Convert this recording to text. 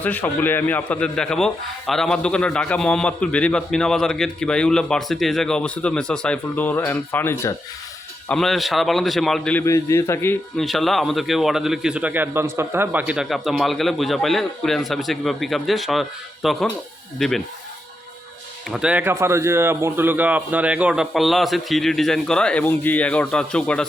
সবগুলো আমি আপনাদের দেখাবো। আর আমার দোকানটা ঢাকা মোহাম্মদপুর বেড়িবাঁধ মিনাবাজার গেট কিংবা ইউলা ভার্সিটি এই জায়গায় অবস্থিত Messrs Saiful door and furniture. আমরা সারা বাংলাদেশে মাল ডেলিভারি দিয়ে থাকি ইনশাল্লাহ। আমাদেরকে অর্ডার দিলে কিছু টাকা অ্যাডভান্স করতে হয়, বাকি টাকা আপনার মাল গেলে বুঝা পাইলে কুরিয়ান সার্ভিসে কিংবা পিক আপ দিয়ে তখন দিবেন। হয়তো এক আফার ওই যে মোট লোক আপনার 11টা পাল্লা আছে 3D design করা এবং কি 11টা চৌকাটা।